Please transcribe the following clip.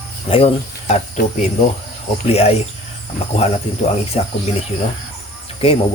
Ngayon at 2 PM, no? Hopefully ay makuha natin to ang exact combination, no? Okay.